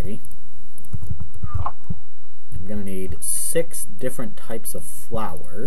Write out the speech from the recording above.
I'm going to need 6 different types of flowers.